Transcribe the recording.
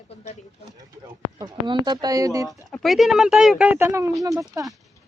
Punta dito. Pag pumunta tayo dito, pwede naman tayo kahit anong ano basta.